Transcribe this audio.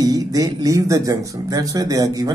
They leave the junction. That's why they are given.